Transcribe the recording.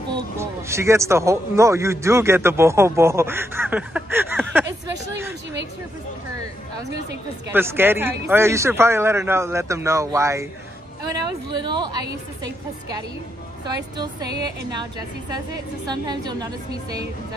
Full bowl. She gets the whole, no, you do get the whole bowl. Especially when she makes her I was going to say spaghetti. Spaghetti? Oh yeah, you should probably let them know why. When I was little, I used to say spaghetti. So I still say it, and now Jesse says it. So sometimes you'll notice me say, instead